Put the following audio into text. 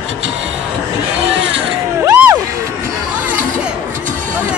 Woo!